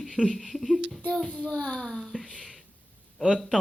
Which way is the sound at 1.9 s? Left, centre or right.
Centre.